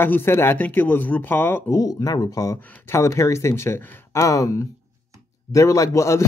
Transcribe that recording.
Who said it. I think it was RuPaul. Ooh, not RuPaul. Tyler Perry, same shit. They were like, well, other